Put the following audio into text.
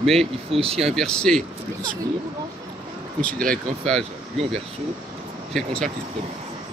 Mais il faut aussi inverser le discours, considérer qu'en phase Lion-Verseau, c'est le contraire qui se produit.